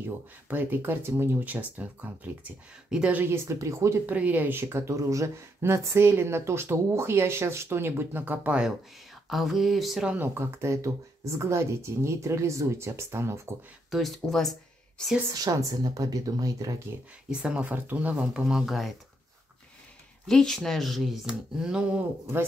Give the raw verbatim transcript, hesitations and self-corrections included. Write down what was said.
По этой карте мы не участвуем в конфликте. И даже если приходит проверяющий, который уже нацелен на то, что ух, я сейчас что-нибудь накопаю, а вы все равно как-то эту сгладите, нейтрализуете обстановку. То есть у вас все шансы на победу, мои дорогие, и сама фортуна вам помогает. Личная жизнь. Ну,